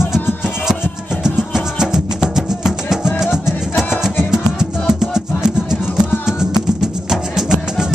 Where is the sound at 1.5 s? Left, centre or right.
Centre.